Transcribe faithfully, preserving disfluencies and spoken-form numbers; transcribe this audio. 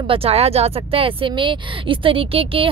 बचाया जा सकता है। ऐसे में इस तरीके के।